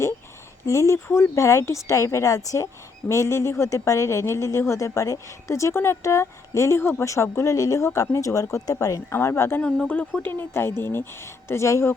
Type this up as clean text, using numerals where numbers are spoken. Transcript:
Lily ফুল varieties টাইপের আছে, মে lily হতে পারে, রেনি লিলি হতে পারে। তো যে কোনো একটা লিলি হোক বা সবগুলো লিলি হোক আপনি জোগাড় করতে পারেন। আমার বাগান অন্যগুলো ফুটেনি তাই দিইনি। তো যাই হোক।